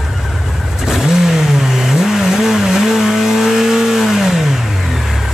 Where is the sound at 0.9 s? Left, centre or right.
Centre.